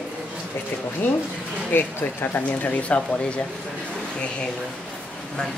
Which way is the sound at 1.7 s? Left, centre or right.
Left.